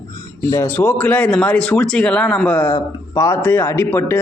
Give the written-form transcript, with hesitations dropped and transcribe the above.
இந்த சோக்கில் இந்த மாதிரி சூழ்ச்சிகள்லாம் நம்ம பார்த்து அடிபட்டு.